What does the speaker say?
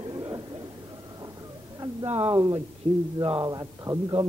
どうも金蔵は飛び込み。